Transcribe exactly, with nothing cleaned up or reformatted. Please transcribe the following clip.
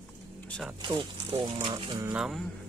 satu koma enam.